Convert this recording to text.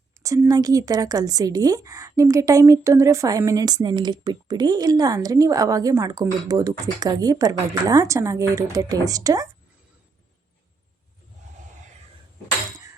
ಚೆನ್ನಾಗಿ ಈ ಥರ ಕಲಸಿಡಿ. ನಿಮಗೆ ಟೈಮ್ ಇತ್ತು ಅಂದರೆ 5 ಮಿನಿಟ್ಸ್ ನೆನೆಲಿಕ್ಕೆ ಬಿಟ್ಬಿಡಿ, ಇಲ್ಲ ಅಂದರೆ ನೀವು ಅವಾಗೇ ಮಾಡ್ಕೊಂಬಿಡ್ಬೋದು ಕ್ವಿಕ್ಕಾಗಿ, ಪರವಾಗಿಲ್ಲ, ಚೆನ್ನಾಗೇ ಇರುತ್ತೆ ಟೇಸ್ಟ್.